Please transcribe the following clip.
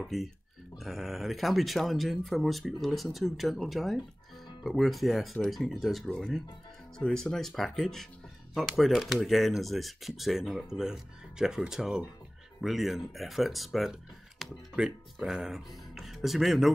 They can be challenging for most people to listen to, Gentle Giant, but worth the effort. I think it does grow on you. So it's a nice package. Not quite up to, again, as they keep saying, not up to the Jethro Tull brilliant efforts, but great. As you may have noticed,